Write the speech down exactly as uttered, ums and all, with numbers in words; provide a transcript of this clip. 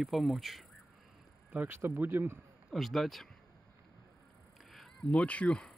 Не помочь. Так что будем ждать ночью.